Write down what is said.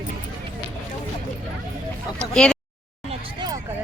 ఏది? నచ్చితే.